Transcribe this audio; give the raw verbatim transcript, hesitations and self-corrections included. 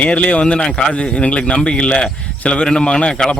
நேர்லேயே வந்து நான் காசு எங்களுக்கு நம்பிக்கை இல்லை. சில பேர் என்னம்பாங்கன்னா களை.